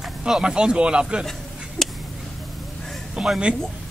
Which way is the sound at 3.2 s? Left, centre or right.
Centre.